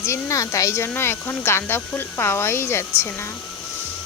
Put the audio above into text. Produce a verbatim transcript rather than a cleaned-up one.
না, তাই জন্য এখন গাঁদা ফুল পাওয়াই যাচ্ছে না।